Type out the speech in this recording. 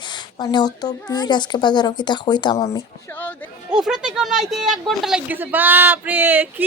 মানে অত ভিড় আজকে বাজারও, কিতা কইতাম আমি। উপরে থেকে নাইতে 1 ঘন্টা লাগেছে, বাপরে কি।